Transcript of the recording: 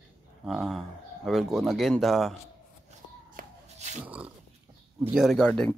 I will go on again the video regarding.